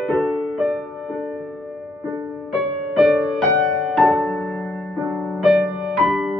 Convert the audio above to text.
(no speech)